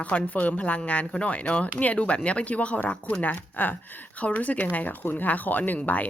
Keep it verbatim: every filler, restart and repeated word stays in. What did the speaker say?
confirm พลังงานเขาหน่อยเนาะเนี่ยดูแบบเนี้ยเป็นคิดว่าเขารักคุณนะอ่ะเขารู้สึกยังไงกับคุณคะขอหนึ่งใบ